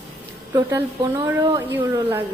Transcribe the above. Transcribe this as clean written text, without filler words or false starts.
Total 15 euro লাগলো।